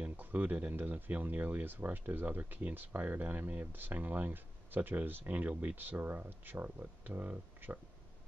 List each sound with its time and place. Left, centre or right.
0.0 s speech: right
3.4 s speech: right